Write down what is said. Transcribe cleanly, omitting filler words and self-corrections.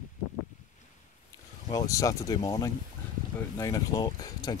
Well, it's Saturday morning, about 9 o'clock, 10